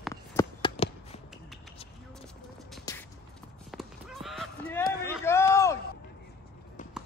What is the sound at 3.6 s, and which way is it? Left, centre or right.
Honk, centre.